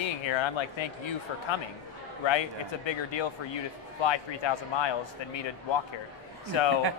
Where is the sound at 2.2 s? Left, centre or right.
Left.